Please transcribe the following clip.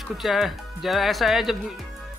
कुछ ऐसा है जब।